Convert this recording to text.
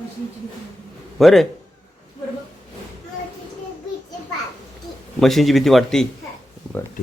बरं, मशीनची भीती वाटती. बरं, ठीक.